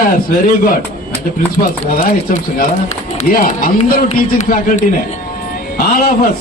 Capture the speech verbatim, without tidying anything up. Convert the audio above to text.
Very good. అంటే principals కదా, HMs కదా? యా, అందరూ టీచింగ్ ఫ్యాకల్టీనే, all of us.